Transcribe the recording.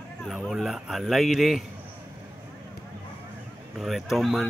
La bola al aire. Retoman.